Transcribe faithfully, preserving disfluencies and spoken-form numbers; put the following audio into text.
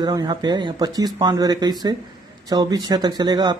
रहा हूँ, यहाँ पे है, यहाँ पच्चीस पाँच दो हज़ार इक्कीस से चौबीस छः तक चलेगा। आप।